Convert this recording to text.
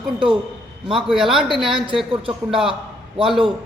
మాకు ఎలాంటి న్యాయం చేకూర్చకుండా వాళ్ళు.